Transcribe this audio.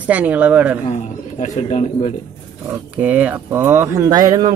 Standing ഉള്ള ബേർഡാണ്. ഷെഡാണ് bird. Okay, അപ്പോൾ എന്തായാലും.